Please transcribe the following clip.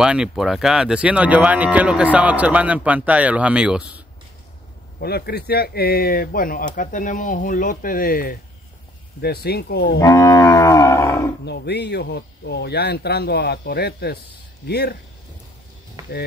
Giovanni por acá. Decinos, Giovanni, ¿qué es lo que están observando en pantalla los amigos? Hola, Cristian. Bueno, acá tenemos un lote de 5 novillos o ya entrando a toretes Gir.